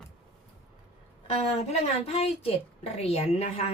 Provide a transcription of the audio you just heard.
พลังงานไพ่7เหรียญนะคะ